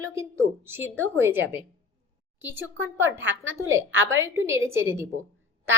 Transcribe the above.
কিন্তু সিদ্ধ হয়ে যাবে। কিছুক্ষণ পর ঢাকনা তুলে আবার একটু নেড়ে চেড়ে দিব।